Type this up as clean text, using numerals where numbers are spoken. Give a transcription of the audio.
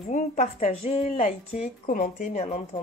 Vous partagez, likez, commentez bien entendu.